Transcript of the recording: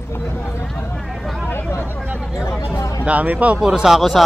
Dami pa, puro sako-sako.